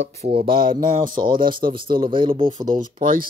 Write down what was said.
For buy it now. So all that stuff is still available for those prices.